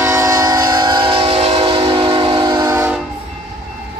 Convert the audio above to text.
(no speech)